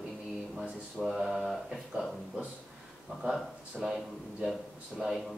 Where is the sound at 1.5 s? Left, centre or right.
Centre.